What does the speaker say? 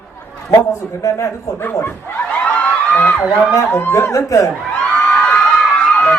มอบความสุขให้แม่แม่ๆทุกคนได้หมด นะเพราะว่าแม่ผมเยอะเหลือเกิน นะ